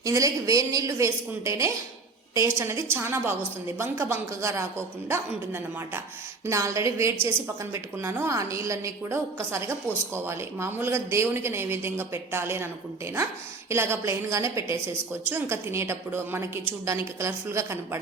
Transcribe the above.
ఇందులోకి వేడి నీళ్ళు వేసుకుంటేనే టేస్ట్ అనేది చాలా బాగా వస్తుంది, బంక బంకగా రాకోకుండా ఉంటుందన్నమాట. నేను ఆల్రెడీ వేడి చేసి పక్కన పెట్టుకున్నాను. ఆ నీళ్ళన్నీ కూడా ఒక్కసారిగా పోసుకోవాలి. మామూలుగా దేవునికి నైవేద్యంగా పెట్టాలి అని అనుకుంటేనా ఇలాగ ప్లెయిన్గానే పెట్టేసేసుకోవచ్చు. ఇంకా తినేటప్పుడు మనకి చూడ్డానికి కలర్ఫుల్గా కనపడాలి.